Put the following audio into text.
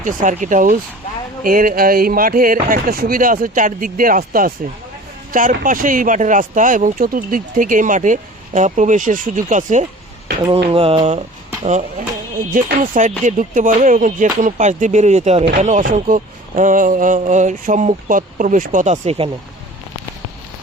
Circuit house এর এই মাঠের একটা সুবিধা আছে, চারদিক দিয়ে রাস্তা আছে, চারপাশে এই মাঠের রাস্তা এবং চতুর্দিক থেকে এই মাঠে প্রবেশের সুযোগ আছে এবং যে কোনো সাইড দিয়ে ঢুকতে পারবে এবং যে কোনো পাশ দিয়ে বেরিয়ে যেতে পারবে। এখানে অসংখ্য সম্মুখ পথ, প্রবেশ পথ আছে এখানে।